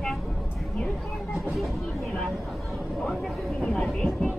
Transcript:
優先座席付近では、混雑時には電源。